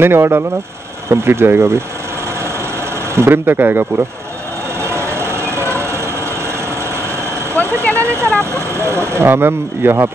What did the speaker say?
नहीं नहीं और डालो ना, कंप्लीट जाएगा अभी, ब्रिम तक आएगा पूरा। कौन सा चैनल है सर आपका? हाँ मैम यहाँ।